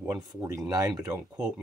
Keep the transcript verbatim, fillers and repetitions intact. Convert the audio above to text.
one forty-nine, but don't quote me.